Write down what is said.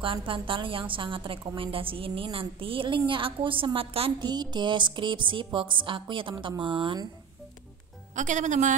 Bantal yang sangat rekomendasi ini nanti linknya aku sematkan di deskripsi box aku ya teman-teman. Oke teman-teman,